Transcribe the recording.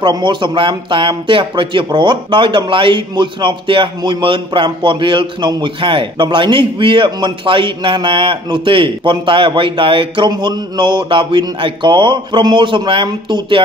ប្រមូលសំរាមតាមផ្ទះប្រជាពលរដ្ឋដោយតម្លៃមួយខ្នងផ្ទះ15,000រៀលក្នុងមួយខែ។ តម្លៃនេះវាមិនថ្លៃណាស់ណានោះទេ ប៉ុន្តែអ្វីដែលក្រុមហ៊ុន No Davin ឯកប្រមូលសំរាមទូទាំង